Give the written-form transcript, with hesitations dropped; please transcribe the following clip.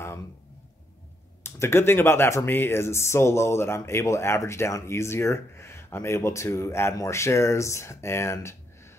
The good thing about that for me is it's so low that I'm able to average down easier. I'm able to add more shares, and